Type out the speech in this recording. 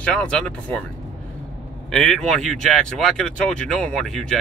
Allen's underperforming. And he didn't want Hue Jackson. Well, I could have told you no one wanted Hue Jackson.